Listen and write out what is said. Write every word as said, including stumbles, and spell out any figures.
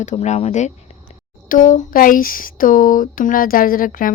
তোমরা আমাদের। তো গাইস, তো তোমরা যারা যারা গ্রামে।